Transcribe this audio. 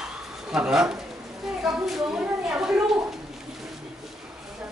Thật hả? แม่ก็เพิ่งรู้นะเนี่ยว่าลูก